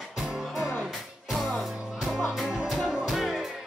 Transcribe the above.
All right, come on, come on.